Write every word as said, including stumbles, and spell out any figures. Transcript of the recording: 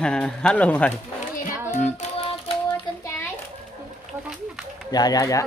Hết luôn rồi. Vậy là cô, ừ. cô, cô xin trai. Cô Thắng. Dạ dạ dạ.